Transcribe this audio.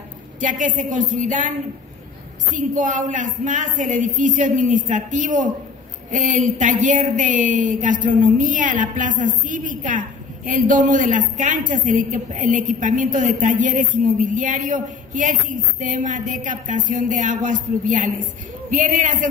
Ya que se construirán 5 aulas más, el edificio administrativo, el taller de gastronomía, la plaza cívica, el domo de las canchas, el equipamiento de talleres inmobiliario y el sistema de captación de aguas pluviales. Viene la